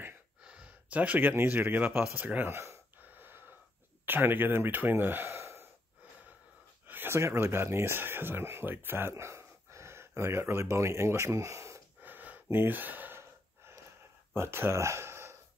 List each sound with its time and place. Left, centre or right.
0.4 s speech: centre
2.5 s speech: right
3.0 s wheeze: right
4.0 s speech: right
5.3 s gasp: right
6.9 s a sound: right
7.2 s speech: right
12.0 s gasp: right
14.3 s speech: right